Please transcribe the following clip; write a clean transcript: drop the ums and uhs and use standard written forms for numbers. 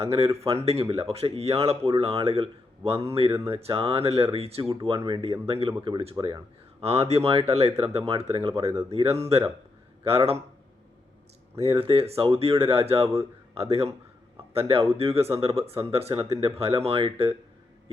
അങ്ങനെ ഒരു ഫണ്ടിങ്ങുമില്ല. പക്ഷേ ഇയാളെ പോലുള്ള ആളുകൾ വന്നിരുന്ന് ചാനൽ റീച്ച് കൂട്ടുവാൻ വേണ്ടി എന്തെങ്കിലുമൊക്കെ വിളിച്ചു പറയാണ്. ആദ്യമായിട്ടല്ല ഇത്തരം തെമ്മാടിത്തരങ്ങൾ പറയുന്നത്, നിരന്തരം. കാരണം നേരത്തെ സൗദിയുടെ രാജാവ് അദ്ദേഹം തന്റെ ഔദ്യോഗിക സന്ദർശനത്തിന്റെ ഫലമായിട്ട്.